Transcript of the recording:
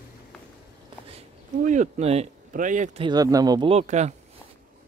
Уютный проект из одного блока.